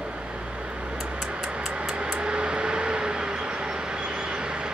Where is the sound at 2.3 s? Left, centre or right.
Right.